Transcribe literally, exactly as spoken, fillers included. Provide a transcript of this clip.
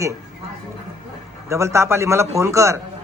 Double ताप आली, मला फोन कर.